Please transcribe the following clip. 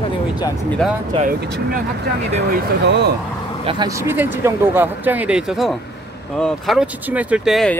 되어 있지 않습니다. 자, 여기 측면 확장이 되어 있어서 약 한 12cm 정도가 확장이 되어 있어서 가로 취침했을 때.